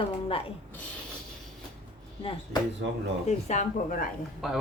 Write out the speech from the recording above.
มองได้นะ สี่สองดอก ถึงสามขวบก็ได้